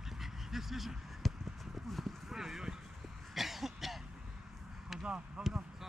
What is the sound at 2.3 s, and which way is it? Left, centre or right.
Clip-clop, centre.